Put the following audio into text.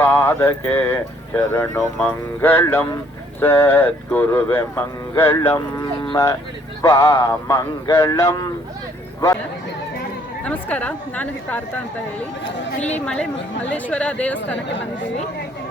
ಪಾದಕ್ಕೆ ಶರಣು ಮಂಗಳಂ, ಸದ್ಗುರುವೆ ಮಂಗಳಂ, ಬಾ ಮಂಗಳಂ. ನಮಸ್ಕಾರ, ನಾನು ಹಿತಾರ್ಥ ಅಂತ ಹೇಳಿ ಇಲ್ಲಿ ಮಳೆ ಮಲ್ಲೇಶ್ವರ ದೇವಸ್ಥಾನಕ್ಕೆ ಬಂದಿದ್ದೀವಿ.